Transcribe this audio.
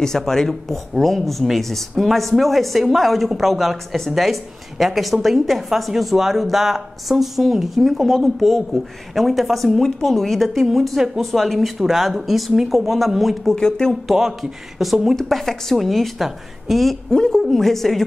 Esse aparelho por longos meses. Mas meu receio maior de comprar o Galaxy S10 é a questão da interface de usuário da Samsung, que me incomoda um pouco. É uma interface muito poluída, tem muitos recursos ali misturados, e isso me incomoda muito, porque eu tenho um toque, eu sou muito perfeccionista e o único receio de